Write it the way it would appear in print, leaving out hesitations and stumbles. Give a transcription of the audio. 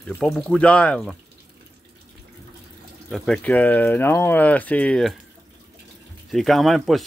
Il n'y a pas beaucoup d'air, là. Ça fait que, non, c'est quand même pas.